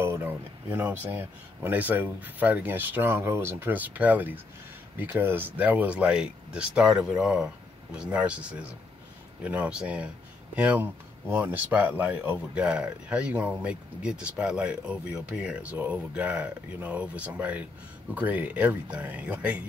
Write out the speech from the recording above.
On it. You know what I'm saying? When they say we fight against strongholds and principalities, because that was like the start of it all was narcissism. You know what I'm saying? Him wanting the spotlight over God. How you gonna get the spotlight over your parents or over God, you know, over somebody who created everything? Like,